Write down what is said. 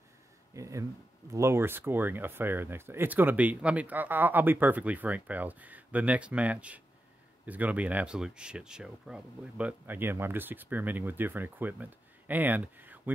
In lower scoring affair next. It's going to be, I'll be perfectly frank, pals. The next match is going to be an absolute shit show, probably. But again, I'm just experimenting with different equipment. And we